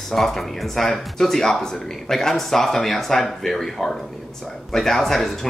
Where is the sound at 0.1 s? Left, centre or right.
Centre.